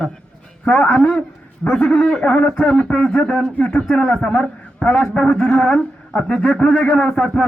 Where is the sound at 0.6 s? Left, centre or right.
Left.